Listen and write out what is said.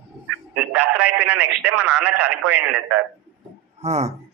దసరా అయిపోయిన next day మా నాన్న చనిపోయిండే సార్.